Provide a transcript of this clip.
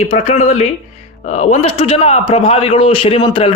ಈ ಪ್ರಕರಣದಲ್ಲಿ ಒಂದಷ್ಟು ಜನ ಪ್ರಭಾವಿಗಳು, ಶ್ರೀಮಂತರೆಲ್ಲರೂ.